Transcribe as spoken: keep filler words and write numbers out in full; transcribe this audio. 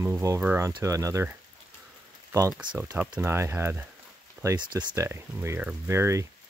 Move over onto another bunk, so Tupt and I had a place to stay. We are very